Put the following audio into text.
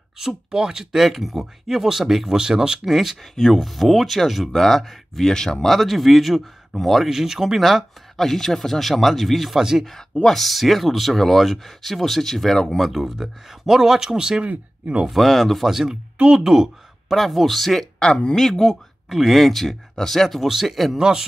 Suporte técnico. E eu vou saber que você é nosso cliente e eu vou te ajudar via chamada de vídeo. Numa hora que a gente combinar, a gente vai fazer uma chamada de vídeo e fazer o acerto do seu relógio, se você tiver alguma dúvida. Moro Watch, como sempre, inovando, fazendo tudo para você, amigo cliente, tá certo? Você é nosso